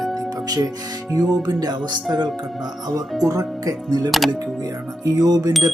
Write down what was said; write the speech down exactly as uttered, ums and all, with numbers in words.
പക്ഷേ ഇയ്യോബിന്റെ അവസ്ഥകൾ കണ്ട അവർ ഉറക്കെ നിലവിളിക്കുകയാണ്. ഇയ്യോബിന്റെ.